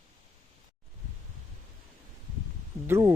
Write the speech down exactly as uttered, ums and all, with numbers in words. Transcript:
Другу.